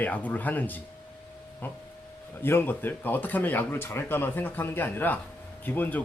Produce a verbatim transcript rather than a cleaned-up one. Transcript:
야구를 하는지, 어? 이런 것들. 그러니까 어떻게 하면 야구를 잘할까만 생각하는 게 아니라 기본적으로.